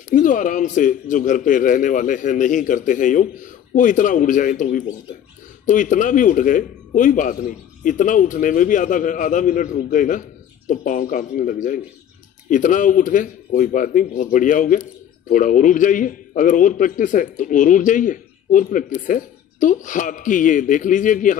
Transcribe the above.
ये जो आराम से जो घर पे रहने वाले हैं, नहीं करते हैं योग, वो इतना उठ जाए तो भी बहुत है। तो इतना भी उठ गए कोई बात नहीं, इतना उठने में भी आधा आधा मिनट रुक गए ना तो पाँव कांपने लग जाएंगे। इतना उठ गए कोई बात नहीं, बहुत बढ़िया हो गया, थोड़ा और उठ जाइए। अगर और प्रैक्टिस है तो और उठ जाइए, और प्रैक्टिस है तो हाथ की ये देख लीजिए कि।